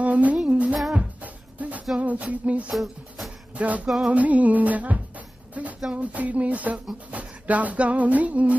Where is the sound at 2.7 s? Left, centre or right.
Centre.